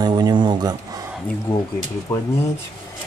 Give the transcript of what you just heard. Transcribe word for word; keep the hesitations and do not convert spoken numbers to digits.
Его немного иголкой приподнять.